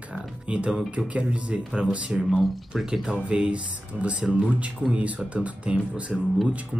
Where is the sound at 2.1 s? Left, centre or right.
Centre; by 6.2 s right.